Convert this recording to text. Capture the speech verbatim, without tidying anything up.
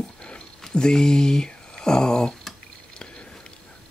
The uh,